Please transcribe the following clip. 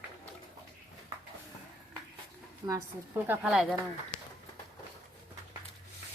মাছের ফুলকা ফালাই দেন।